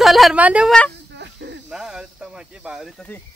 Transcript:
Solar mande va. Nah, ahorita estamos aquí, va, ahorita sí.